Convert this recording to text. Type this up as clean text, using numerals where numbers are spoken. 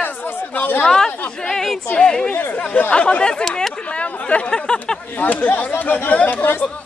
Nossa, gente! Acontecimento em Leominster.